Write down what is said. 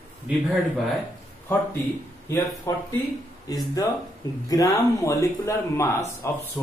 Divided by 40. Here 40 is the gram molecular mass of